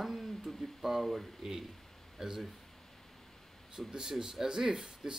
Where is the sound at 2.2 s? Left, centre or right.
Centre.